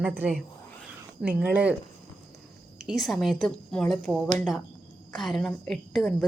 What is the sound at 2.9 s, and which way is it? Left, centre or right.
A woman's voice, centre.